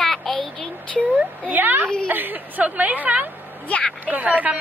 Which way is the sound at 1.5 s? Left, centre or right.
Right.